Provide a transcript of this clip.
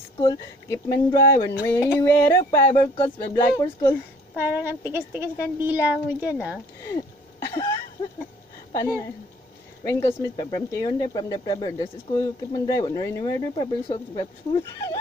School. Keep on driving, rainy weather, fiber cause we black for school. Parang ang tigas-tigas ng dila mo dyan, ah. Paano na? Rain goes Smith from Kayonde, from the fiber, the school. Keep on driving, rainy weather, fiber, school.